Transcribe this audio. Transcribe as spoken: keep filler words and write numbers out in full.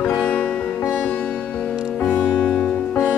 (no speech)